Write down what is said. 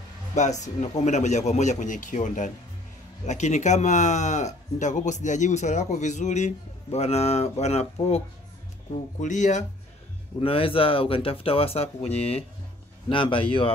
Basi unakuwa umeenda moja kwa moja kwenye kioo ndani. Lakini kama nitakuwa sijajibu swali lako vizuri, bwana Po kulia, unaweza ukanitafuta WhatsApp kwenye namba hiyo.